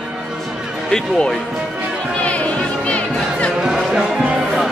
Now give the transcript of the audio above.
I tuoi. I miei.